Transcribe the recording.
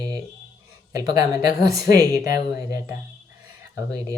ചിലപ്പോൾ കമൻറ്റൊക്കെ കുറച്ച് വൈകിട്ടാകും വരിക കേട്ടോ. അപ്പോൾ വീഡിയോ.